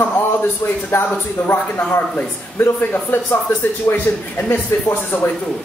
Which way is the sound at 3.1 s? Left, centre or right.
Left.